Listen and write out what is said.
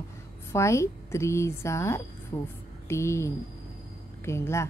5 3s are 15. ஓகேங்களா?